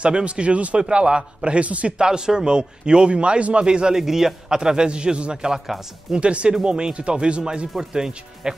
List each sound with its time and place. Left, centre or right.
0.0 s a man's voice: right
2.0 s a man's voice: right
3.6 s speech: right
4.0 s a man's voice: centre
4.6 s a man's voice: right